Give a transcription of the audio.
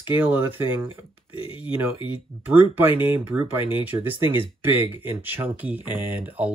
Scale of the thing, you know, brute by name, brute by nature. This thing is big and chunky and a